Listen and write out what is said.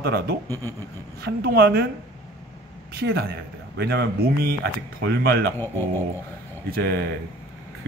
하더라도 한동안은 피해 다녀야 돼요. 왜냐하면 몸이 아직 덜 말랐고 이제.